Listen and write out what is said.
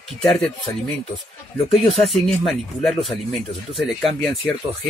Quitarte tus alimentos. Lo que ellos hacen es manipular los alimentos. Entonces le cambian ciertos